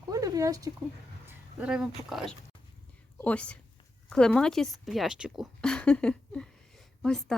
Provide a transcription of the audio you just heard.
Колір в ящику. Зараз я вам покажу. Ось, клематіс в ящику. Ось так.